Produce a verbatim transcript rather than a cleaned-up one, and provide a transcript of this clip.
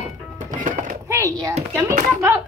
Hey, uh, give me the boat.